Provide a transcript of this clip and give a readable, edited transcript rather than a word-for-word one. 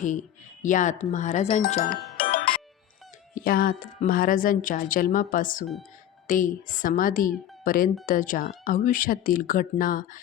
यात महाराजांच्या जन्मापासून ते समाधीपर्यंतच्या आयुष्यातील घटना.